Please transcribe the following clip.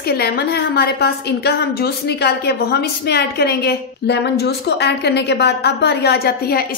के लेमन है हमारे पास, इनका हम जूस निकाल के वो हम इसमें ऐड करेंगे। लेमन जूस को ऐड करने के बाद अब बारी आ जाती है।